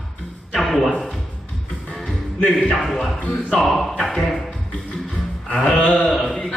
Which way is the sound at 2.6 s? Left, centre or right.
Centre.